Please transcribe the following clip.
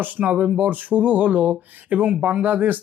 November শুরু হলো এবং বাংলাদেশ।